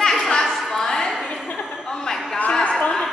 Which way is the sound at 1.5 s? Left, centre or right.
Centre.